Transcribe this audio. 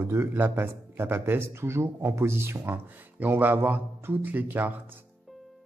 2, la papesse, toujours en position 1. Et on va avoir toutes les cartes.